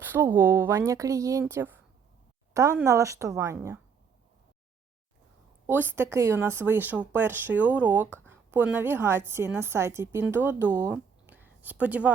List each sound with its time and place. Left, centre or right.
0.0 s speech: centre
5.6 s speech: centre